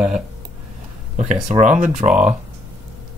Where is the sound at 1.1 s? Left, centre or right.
Centre.